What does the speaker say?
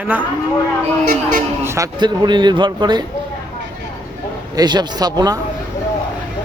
না, স্বার্থের উপরই নির্ভর করে এইসব স্থাপনা।